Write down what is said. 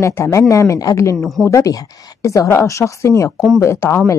نتمنى من أجل النهوض بها. إذا رأى شخص يقوم بإطعام.